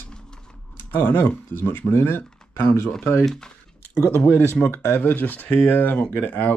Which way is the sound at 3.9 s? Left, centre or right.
Left.